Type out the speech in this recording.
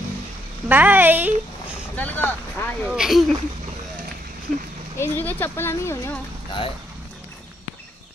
Bye. चल ग. ए, तुझी काही चप्पल आम्ही घेऊन येऊ. काय?